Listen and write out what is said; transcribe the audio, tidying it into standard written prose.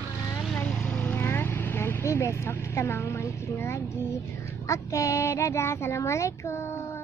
Mancingnya nanti besok kita mau mancing lagi. Oke, dadah. Assalamualaikum.